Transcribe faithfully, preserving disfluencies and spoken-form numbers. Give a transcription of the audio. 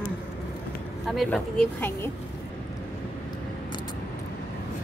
अब मेरे पतिदेव खाएंगे।